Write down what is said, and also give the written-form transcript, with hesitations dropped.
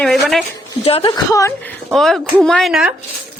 মানে যতক্ষণ ও ঘুমায় না।